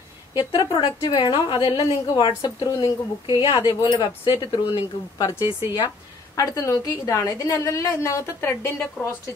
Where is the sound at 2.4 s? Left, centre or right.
Left.